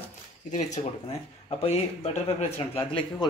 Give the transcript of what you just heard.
ഇത് വെച്ച് കൊടുക്കുന്നത്. അപ്പോൾ ഈ ബട്ടർ പേപ്പർ വെച്ചിട്ടുണ്ടല്ലോ, അതിലേക്ക്.